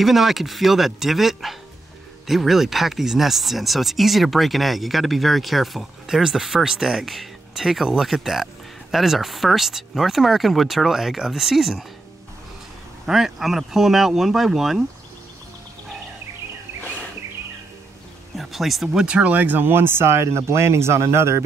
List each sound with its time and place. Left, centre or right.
0.0 s speech: centre
13.0 s speech: centre
18.3 s speech: centre
19.0 s speech: centre; by 21.4 s right